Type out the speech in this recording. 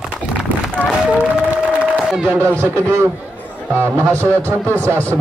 General secretary ମହାଶୟ ଅଛନ୍ତି, ସେ।